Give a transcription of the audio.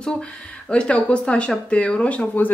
Ăștia au costat 7 euro și au fost.